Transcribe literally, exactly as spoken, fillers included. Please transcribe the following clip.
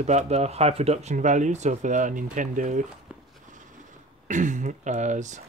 About the high production values of uh, Nintendo uh,